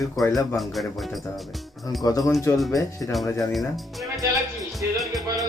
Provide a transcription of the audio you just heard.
কয়লা বাংকারে পাঠাতে হবে। এখন কতক্ষণ চলবে সেটা আমরা জানি না। চালাচ্ছি স্টেশন के।